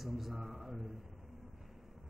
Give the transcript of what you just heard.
Som za